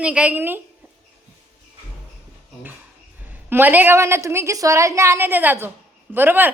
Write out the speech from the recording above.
नाही काय की नाही? मले गावांना तुम्ही की स्वराजने आणायला जाजो, बरोबर.